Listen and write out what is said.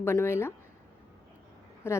बनवायला.